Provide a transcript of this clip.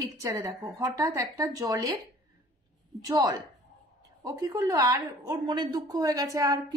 পিকচারে দেখো, হঠাৎ একটা জল, ও কি করলো, আর ওর মনে দুঃখ হয়ে গেছে, আর।